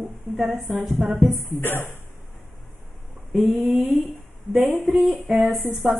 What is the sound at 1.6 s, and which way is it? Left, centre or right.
Speech, left.